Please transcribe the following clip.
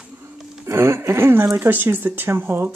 I like how she used the Tim Holtz.